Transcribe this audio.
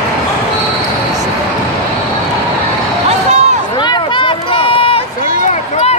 Set it up, set it up. Set it up. No.